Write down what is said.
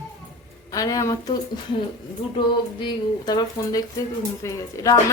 আরে আমার তো 2টো অবধি, তারপর ফোন দেখতে দেখতে ঘুম পেয়ে গেছে। এটা আমার।